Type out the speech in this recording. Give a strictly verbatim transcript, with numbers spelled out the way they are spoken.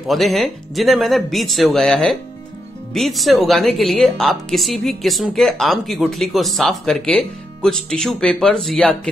पौधे हैं जिन्हें मैंने बीज से उगाया है। बीज से उगाने के लिए आप किसी भी किस्म के आम की गुठली को साफ करके कुछ टिश्यू पेपर्स या।